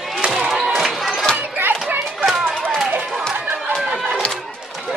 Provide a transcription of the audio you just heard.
Graduating Broadway.